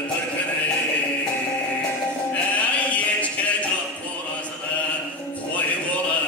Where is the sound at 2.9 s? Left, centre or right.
Centre.